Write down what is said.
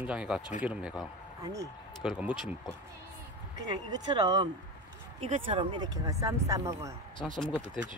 간장에가 참기름에가. 아니. 그리고 무침 먹고. 그냥 이것처럼 이렇게 쌈 싸 먹어요. 쌈 싸 먹어도 되지.